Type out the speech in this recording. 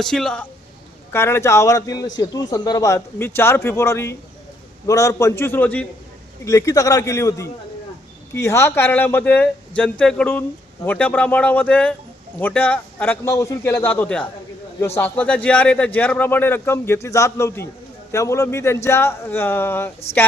तहसील कार्यालयाच्या आवारातील सेतू संदर्भात मी 4 फेब्रुवारी 2025 रोजी एक लेखी तक्रार केली होती की ह्या कार्यालयामध्ये जनतेकडून मोठ्या प्रमाणामध्ये मोठ्या रकमा वसूल केल्या जात होत्या. जो शासनाचा GR आहे, त्या GRप्रमाणे रक्कम घेतली जात नव्हती. त्यामुळं मी त्यांच्या स्कॅ.